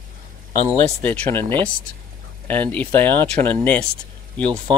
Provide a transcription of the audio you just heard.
unless they're trying to nest. And if they are trying to nest, you'll find